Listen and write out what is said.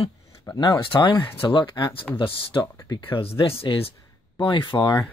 But now it's time to look at the stock, because this is by far